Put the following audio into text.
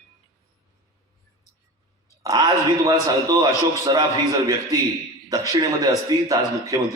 आज मी तुम्हाला सांगतो, अशोक सराफ ही जर व्यक्ती दक्षिणेमध्ये असती तर आज मुख्यमंत्री.